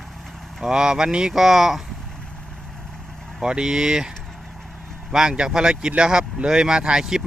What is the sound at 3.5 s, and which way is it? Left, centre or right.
Speech, centre.